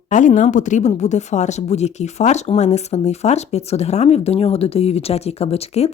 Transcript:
Далі нам потрібен буде фарш, будь-який фарш. У мене свиний фарш 500 грамів, до нього додаю віджаті кабачки.